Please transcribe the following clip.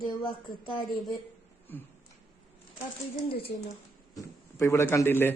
ഇപ്പൊ ഇവിടെ കണ്ടില്ലേ?